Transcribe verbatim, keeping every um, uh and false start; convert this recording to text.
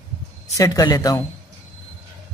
Set कर लेता हूँ।